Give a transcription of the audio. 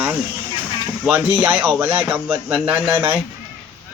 วันที่ย้ายออกวันแรกจำวันนั้นได้ไหม?